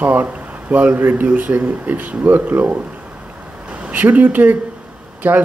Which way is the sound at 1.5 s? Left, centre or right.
Right.